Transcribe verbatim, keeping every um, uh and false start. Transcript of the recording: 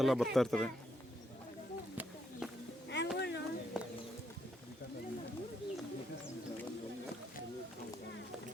ಎಲ್ಲ ಬರ್ತಾ ಇರ್ತವೆ.